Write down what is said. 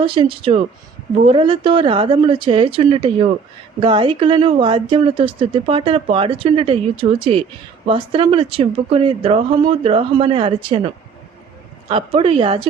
సంతోషించుచు బూరలతో నాదములు చేయుచుండుటయు గాయకులను వాద్యములతో స్తుతిపాటలు పాడుచుండుటయు చూచి వస్త్రములు చింపుకుని ద్రోహము ద్రోహమని అరిచెను. అప్పుడు.